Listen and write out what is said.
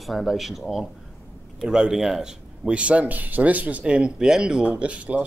Foundations on eroding out. We sent, so this was in the end of August last.